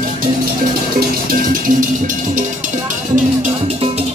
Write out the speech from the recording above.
(no speech)